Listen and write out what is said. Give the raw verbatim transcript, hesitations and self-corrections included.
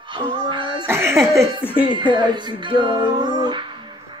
See as you go.